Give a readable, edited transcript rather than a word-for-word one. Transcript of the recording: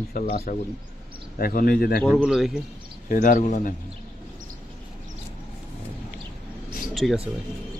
ইনশাল্লাহ আশা করি। এখন এই যে দেখেন পরগুলো দেখি, ফেদারগুলো দেখেন। ঠিক আছে ভাই।